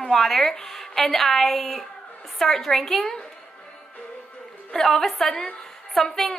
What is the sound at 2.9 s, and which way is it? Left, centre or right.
Speech, centre.